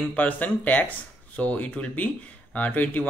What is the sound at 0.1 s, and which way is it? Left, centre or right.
Speech, left.